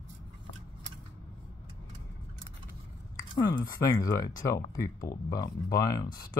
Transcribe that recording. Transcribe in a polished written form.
One of the things I tell people about buying stuff.